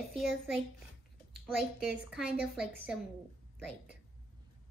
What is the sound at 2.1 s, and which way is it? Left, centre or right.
Speech, centre.